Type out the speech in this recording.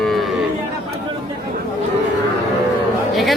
এখানে।